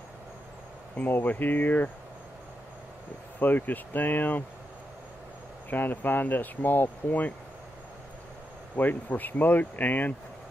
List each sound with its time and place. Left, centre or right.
0.9 s speech: left
3.3 s speech: left
5.7 s speech: left
8.7 s speech: left